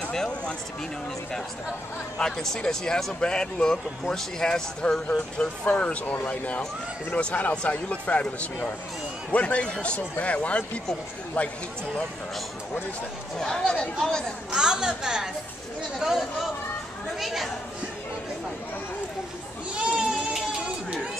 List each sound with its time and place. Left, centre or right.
2.1 s speech: centre; by 11.5 s left
13.4 s speech: centre
14.5 s speech: centre
16.0 s speech: centre
19.7 s goat: right